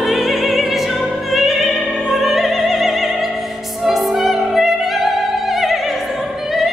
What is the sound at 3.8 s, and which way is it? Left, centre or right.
Opera, centre.